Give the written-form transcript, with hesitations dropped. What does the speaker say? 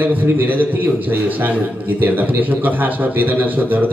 Film हेरे जत्तिकै हुन्छ यो सानो गीत हेर्दा पनि। यसमा कथा छ, वेदना छ, दर्द।